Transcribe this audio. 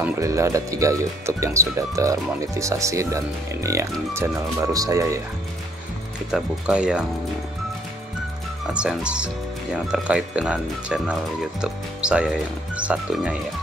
Alhamdulillah ada 3 YouTube yang sudah termonetisasi, dan ini yang channel baru saya ya. Kita buka yang AdSense yang terkait dengan channel YouTube saya yang satunya ya.